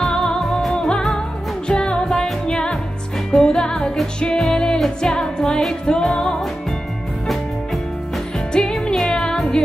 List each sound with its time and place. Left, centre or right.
0.0 s music: centre
8.5 s music: centre